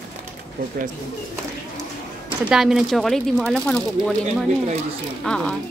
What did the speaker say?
For present. Sa dami ng chocolate, di mo alam kung anong kukunin mo. We try this one. Oo.